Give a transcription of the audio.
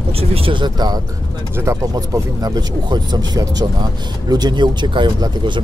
Oczywiście, że tak, że ta pomoc powinna być uchodźcom świadczona. Ludzie nie uciekają dlatego, że